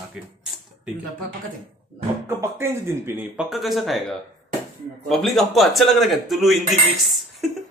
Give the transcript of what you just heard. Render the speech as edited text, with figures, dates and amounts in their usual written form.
ठीक है। पक्का पक्का पक्का ತಿನ್ಪಿನಿ, पक्का कैसा खाएगा पब्लिक? आपको अच्छा लग रहा है क्या तुलु हिंदी मिक्स?